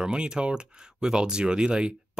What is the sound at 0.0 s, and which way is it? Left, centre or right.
Speech, right.